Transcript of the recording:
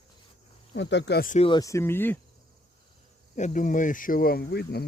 Отака сила сім'ї. Я думаю, що вам видно.